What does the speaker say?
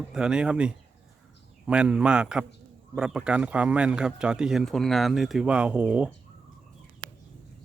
แถวนี้ครับนี่ แม่นมากครับ รับประกันความแม่นครับจอที่เห็นผลงานนี่ถือว่าโอ้โห